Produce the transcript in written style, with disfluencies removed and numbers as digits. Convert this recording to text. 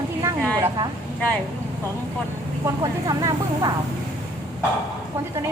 ที่นั่งอยู่เหรอคะ ใช่สองคน คนที่ทำหน้าบึ้งเปล่า คนที่ตัว